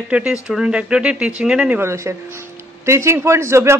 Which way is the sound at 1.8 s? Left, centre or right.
Right.